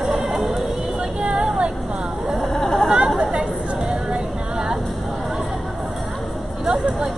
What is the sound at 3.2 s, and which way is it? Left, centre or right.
Chatter, centre.